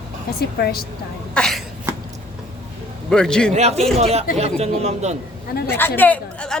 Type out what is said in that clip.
Kasi first time. Virgin. Reaction mo, ma'am, doon. Ano reaction mo doon?